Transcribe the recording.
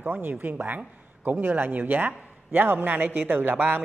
Có nhiều phiên bản cũng như là nhiều giá. Giá hôm nay này chỉ từ là.